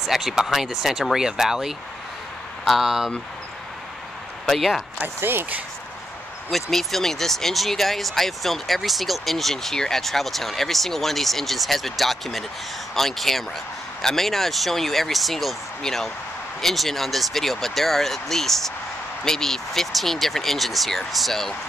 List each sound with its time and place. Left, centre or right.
0.0 s speech: centre
2.6 s speech: centre
4.6 s speech: centre
5.0 s speech: right
6.5 s speech: centre